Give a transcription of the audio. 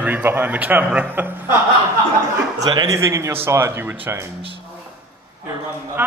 Behind the camera. Is there anything in your side you would change?